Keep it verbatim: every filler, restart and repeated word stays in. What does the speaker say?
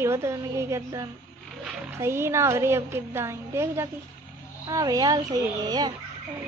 हो तो उनकी गर्दन सही ना हो रही अब किदा देख जाके। हाँ भैया सही हो गया।